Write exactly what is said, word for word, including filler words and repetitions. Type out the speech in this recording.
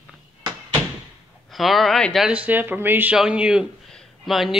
Alright, that is it for me showing you my new.